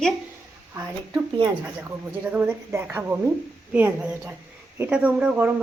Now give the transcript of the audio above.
আর একটু পেঁয়াজ ভাজা করবো, যেটা তোমাদেরকে দেখাবো আমি পেঁয়াজ ভাজাটা। এটা তোমরা গরম।